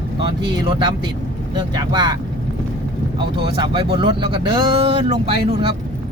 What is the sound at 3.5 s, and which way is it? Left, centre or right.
Speech, right.